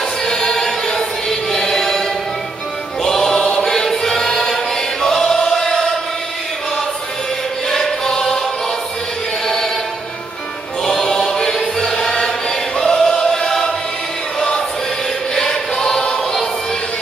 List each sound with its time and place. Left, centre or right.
0.2 s choir: centre
7.7 s choir: centre
10.8 s choir: centre
15.3 s choir: centre